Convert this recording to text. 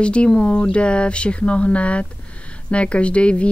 Každému jde všechno hned, ne každý ví,